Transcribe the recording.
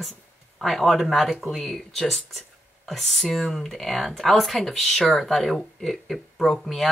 I automatically just assumed, and I was kind of sure that it broke me.